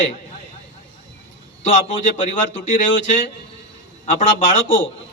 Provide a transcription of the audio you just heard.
તો આપણો જે પરિવાર તૂટી રહ્યો છે, આપણા બાળકો.